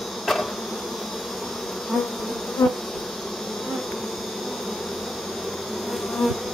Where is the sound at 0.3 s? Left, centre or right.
Centre.